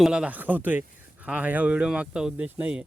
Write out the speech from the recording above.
तुम्हाला दाखवतोय, हा ह्या व्हिडिओ मागचा उद्देश नाही आहे.